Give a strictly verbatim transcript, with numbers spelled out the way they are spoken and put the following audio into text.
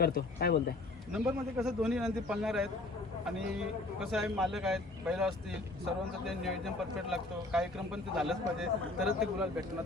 करतो, काय बोलताय? नंबरमध्ये कसं दोन्ही नंदी पळणार आहेत आणि कसं आहे, मालक आहेत, बैल असतील, सर्वांचं ते नियोजन परफेक्ट लागतो. कार्यक्रम पण ते झालंच पाहिजे, तरच ते गुलाल भेटणार.